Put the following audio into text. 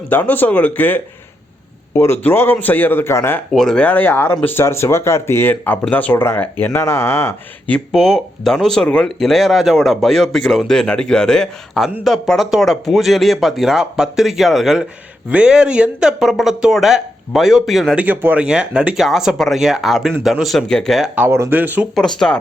தனுஷ் அவர்களுக்கு ஒரு துரோகம் செய்யறதுக்கான ஒரு வேலையை ஆரம்பிச்சிட்டார் சிவகார்த்திகேயன் அப்படின்னு தான் சொல்கிறாங்க. என்னன்னா, இப்போது தனுஷ் அவர்கள் இளையராஜாவோட பயோபிக்கில் வந்து நடிக்கிறாரு. அந்த படத்தோட பூஜையிலேயே பார்த்தீங்கன்னா பத்திரிகையாளர்கள் வேறு எந்த பிரபலத்தோட பயோபிக்கில் நடிக்க போகிறீங்க, நடிக்க ஆசைப்படுறீங்க அப்படின்னு தனுஷம் கேட்க, அவர் வந்து சூப்பர் ஸ்டார்.